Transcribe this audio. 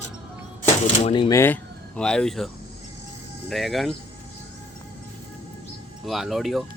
Good morning, મેં વાવ્યું છે dragon, વાલોડિયો.